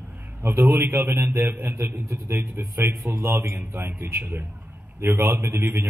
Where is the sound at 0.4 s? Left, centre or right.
Right.